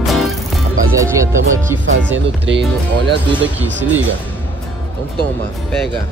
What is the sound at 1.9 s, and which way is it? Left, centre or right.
Speech, right.